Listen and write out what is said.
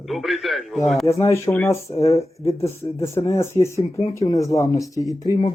Добрий день, Володя. Да. Я знаю, що у нас від ДСНС є 7 пунктів незламності і 3.